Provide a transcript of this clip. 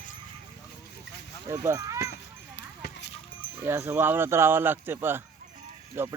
हे पा, हे असं वावरात राहावं लागते पा. झोपड्या.